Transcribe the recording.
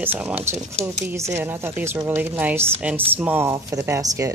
I want to include these in. I thought these were really nice and small for the basket.